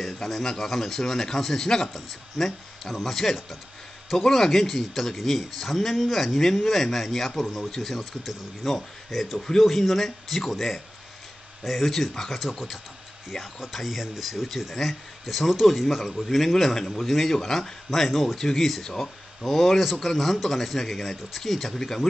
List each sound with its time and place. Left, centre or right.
0.0 s speech: centre